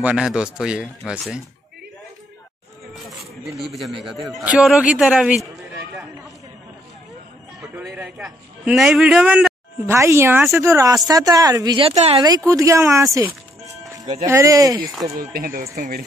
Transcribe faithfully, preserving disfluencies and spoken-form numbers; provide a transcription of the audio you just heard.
बना है दोस्तों ये वैसे। लीप जमेगा बे। चोरों की तरह भी। फोटो ले रहा है क्या? नहीं, वीडियो बन रहा भाई। यहाँ से तो रास्ता था यार, विजय तो है वही कूद गया वहाँ से। अरे इसको बोलते हैं दोस्तों मेरी।